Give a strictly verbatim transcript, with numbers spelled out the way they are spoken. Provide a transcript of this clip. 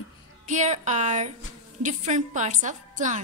Here are different parts of plant.